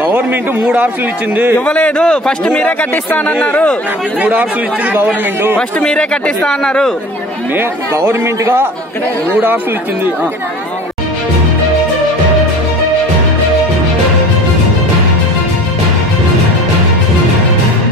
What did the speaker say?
Government 3 ఆప్షన్లు ఇచ్చింది. ఇవ్వలేదు. ఫస్ట్ మీరే కట్టిస్తానన్నారు. 3 ఆప్షన్లు ఇచ్చింది గవర్నమెంట్. ఫస్ట్ మీరే కట్టిస్తా అన్నారు. మేము గవర్నమెంట్ గా 3 ఆప్షన్లు ఇచ్చింది.